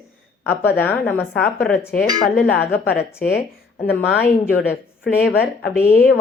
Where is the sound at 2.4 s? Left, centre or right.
Left.